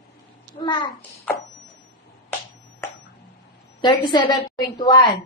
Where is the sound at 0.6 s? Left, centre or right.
Centre.